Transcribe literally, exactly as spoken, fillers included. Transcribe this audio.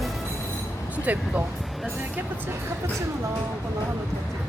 진짜 예쁘다. 나중에 캐푸치, 카푸치노 나오거나 하면 더.